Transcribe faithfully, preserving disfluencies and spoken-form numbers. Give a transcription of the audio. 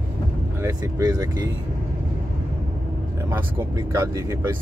Nessa empresa aqui é mais complicado de vir para esse.